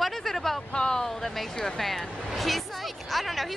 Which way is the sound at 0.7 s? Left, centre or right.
Left.